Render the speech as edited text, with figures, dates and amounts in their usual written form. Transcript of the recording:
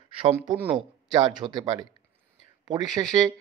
সম্পূর্ণ চার্জ হতে পারে। পরিশেষে।